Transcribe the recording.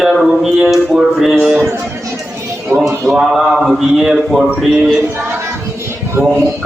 ரூபியே போற்றி. ஓம் சுவாலாமுகியே போற்றி. ஓம்.